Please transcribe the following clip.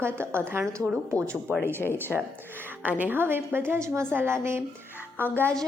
અથાણું થોડું પોચું પડી જાય છે. અને હવે બધા જ મસાલાને ગાજર.